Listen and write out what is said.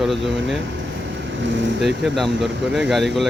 সরজমিনে দেখে দাম দর করে গাড়িগুলো।